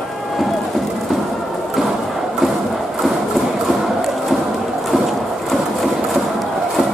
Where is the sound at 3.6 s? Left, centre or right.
Centre.